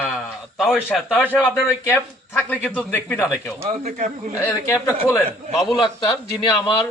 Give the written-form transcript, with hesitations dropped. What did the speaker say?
তাওয়াই সাহেব, আপনার ওই ক্যাপ থাকলে কিন্তু দেখবি না কেউ। ক্যাপটা খোলেন। বাবুল আক্তার, যিনি আমার।